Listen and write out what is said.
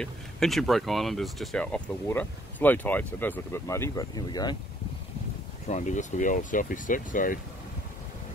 Hinchinbrook Island is just out off the water. It's low tide, so it does look a bit muddy, but here we go. Try and do this with the old selfie stick. So.